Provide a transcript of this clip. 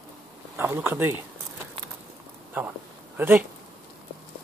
Have a look at the that one. Ready?